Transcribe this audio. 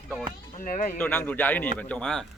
มันเลยไว้ เจ้านั่งดูดยาอยู่นี่มันเจ้ามา